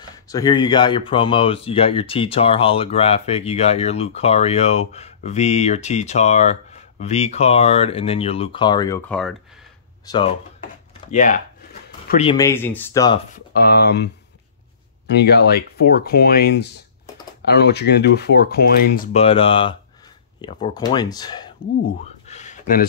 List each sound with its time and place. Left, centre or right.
0.0 s speech: centre
13.3 s speech: left; by 21.5 s centre
22.3 s a sound: left